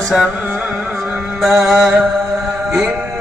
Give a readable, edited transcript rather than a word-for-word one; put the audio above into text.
مسمى.